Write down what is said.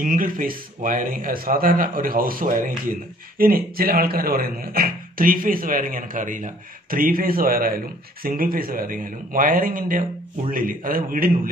Single phase wiring, സാധാരണ ഒരു house wiring ചെയ്യുന്നത്. ഇനി ചില ആൾക്കാർ പറയുന്നത് three phase wiring എനിക്കറിയില്ല. Three phase വയറായാലും single phase wiring ആയാലും വയറിങ്ങിന്റെ ഉള്ളിൽ, അതായത് വീടിനുള്ളിൽ.